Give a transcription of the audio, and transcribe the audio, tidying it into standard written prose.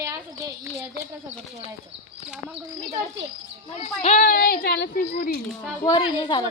असं ते तसं तोडायचं. चालत नाही पुरी. पोरी नाही चालत.